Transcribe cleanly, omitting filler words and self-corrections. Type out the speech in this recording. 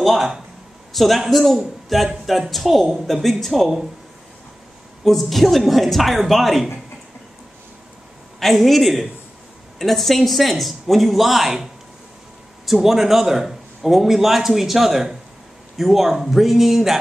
Lot. So that toe, the big toe, was killing my entire body. I hated it. In that same sense, when you lie to one another, or when we lie to each other, you are bringing that